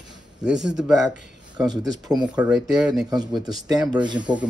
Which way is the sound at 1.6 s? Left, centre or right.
Centre.